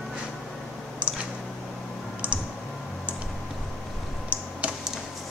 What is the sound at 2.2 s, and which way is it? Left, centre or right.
Computer keyboard, right.